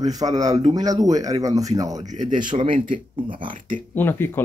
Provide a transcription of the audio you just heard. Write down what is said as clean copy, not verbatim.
Per farla dal 2002 arrivando fino ad oggi, ed è solamente una parte. Una piccola.